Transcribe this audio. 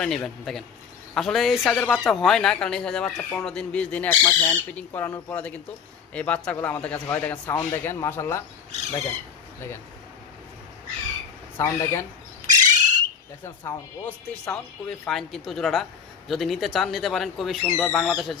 নেবেন। দেখেন আসলে এই সাইজের বাচ্চা হয় না, কারণ এই সাইজের বাচ্চা 15 দিন 20 দিন 1 মাস হ্যান্ড ফিটিং করানোর পরে কিন্তু এই বাচ্চাগুলো আমাদের কাছে হয়। দেখেন সাউন্ড দেখেন, মাশাআল্লাহ, দেখেন দেখেন সাউন্ড দেখেন, দেখছেন সাউন্ড, অস্থির সাউন্ড, খুবই ফাইন কিন্তু জোড়াটা। যদি নিতে চান নিতে পারেন, খুবই সুন্দর। বাংলাদেশের।